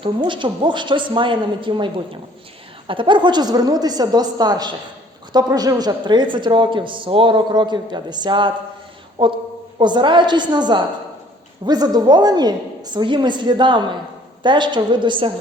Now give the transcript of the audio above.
Тому що Бог щось має на меті в майбутньому. А тепер хочу звернутися до старших, хто прожив вже 30 років, 40 років, 50. От, озираючись назад, ви задоволені своїми слідами, те, що ви досягли?